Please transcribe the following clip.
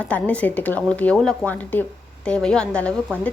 தண்ணி சேர்த்துக்கலாம். உங்களுக்கு எவ்வளோ குவான்டிட்டி தேவையோ அந்த அளவுக்கு வந்து.